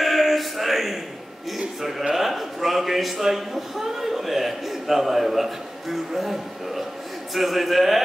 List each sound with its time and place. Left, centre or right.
0.0 s music: centre
1.8 s a man's voice: centre